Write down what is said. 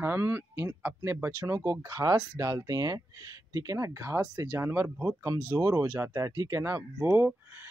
हम इन अपने बछड़ों को घास डालते हैं, ठीक है ना, घास से जानवर बहुत कमज़ोर हो जाता है, ठीक है ना। वो।